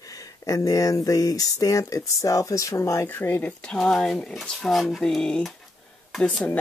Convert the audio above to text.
And then the stamp itself is from My Creative Time. It's from the This and